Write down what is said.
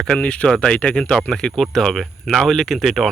টাকার নিশ্চয়তা, এটা কিন্তু আপনাকে করতে হবে, না হলে কিন্তু এটা।